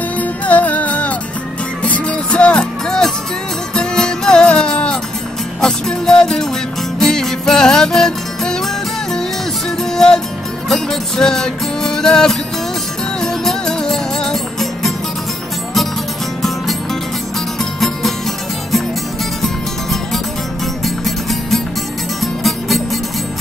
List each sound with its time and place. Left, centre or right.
0.2 s music: left
9.9 s music: centre
17.7 s music: centre
20.8 s music: centre